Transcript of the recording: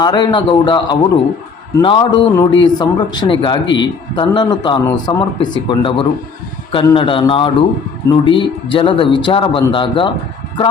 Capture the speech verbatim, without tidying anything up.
ನಾರಾಯಣಗೌಡ ಅವರು ನಾಡು ನುಡಿ ಸಂರಕ್ಷಣೆಗಾಗಿ ತನ್ನನ್ನು ತಾನು ಸಮರ್ಪಿಸಿಕೊಂಡವರು. ಕನ್ನಡ ನಾಡು, ನುಡಿ, ಜಲದ ವಿಚಾರ ಬಂದಾಗ.